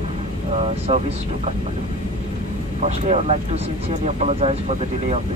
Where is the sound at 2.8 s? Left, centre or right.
Right.